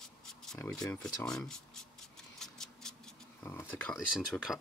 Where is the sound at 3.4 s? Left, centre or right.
Centre.